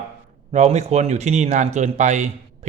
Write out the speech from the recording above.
เราไม่ควรอยู่ที่นี่นานเกินไป